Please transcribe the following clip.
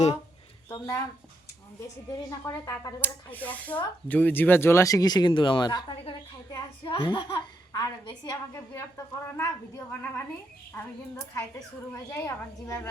তোমরা বেশি দেরি না করে তাড়াতাড়ি করে খাইতে আসো। জিভা জল আসে গেছে কিন্তু আমার। তাড়াতাড়ি করে খাইতে আসো, আর বেশি আমাকে বিরক্ত করো না ভিডিও বানাবানি। আমি কিন্তু খাইতে শুরু হয়ে যাই, আমার জিভার।